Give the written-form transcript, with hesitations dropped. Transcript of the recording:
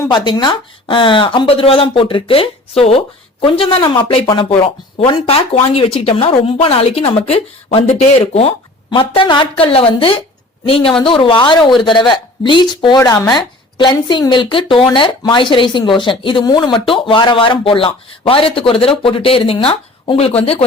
பாத்தீங்கன்னா 50 ரூபா தான் போட்டிருக்கு. சோ கொஞ்சம் தான் நம்ம அப்ளை பண்ண போறோம். ஒன் பேக் வாங்கி வச்சுக்கிட்டோம்னா ரொம்ப நாளைக்கு நமக்கு வந்துட்டே இருக்கும். மத்த நாட்கள்ல வந்து நீங்க வந்து ஒரு வாரம் ஒரு தடவை ப்ளீச் போடாம cleansing milk, toner, moisturising lotion இது மூணு மட்டும் வார வாரம் போடலாம். வாரத்துக்கு ஒரு தடவை போட்டுட்டே இருந்தீங்கன்னா உங்களுக்கு வந்து.